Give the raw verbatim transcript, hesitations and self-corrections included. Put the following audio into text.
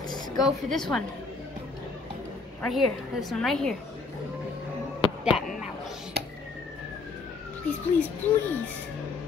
Let's go for this one. Right here. This one right here. That mouse. Please, please, please.